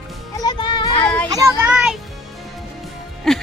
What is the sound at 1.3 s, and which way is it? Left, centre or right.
Speech, centre.